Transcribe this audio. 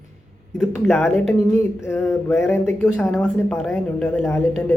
ഇതിപ്പം ലാലേട്ടൻ ഇനി വേറെ എന്തൊക്കെയോ ഷാനവാസിന് പറയാനുണ്ട്. അത് ലാലേട്ടന്റെ.